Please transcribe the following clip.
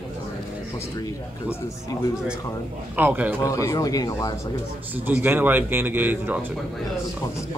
+3, because you lose this card. Oh, okay. Well, you're only gaining a life, so I guess. So you gain a life, gain a gauge, and draw 2. Yeah, so it's plus.